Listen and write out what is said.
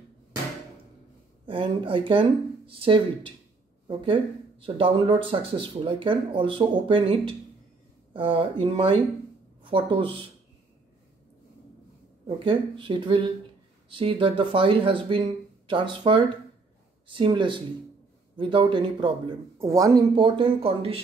And I can save it. Okay, so download successful. I can also open it in my photos. Okay, so it will see that the file has been transferred seamlessly without any problem. One important condition.